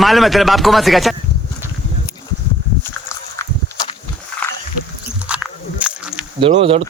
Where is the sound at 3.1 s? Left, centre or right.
Centre.